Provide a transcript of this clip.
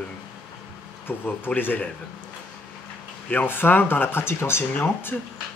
pour les élèves. Et enfin, dans la pratique enseignante,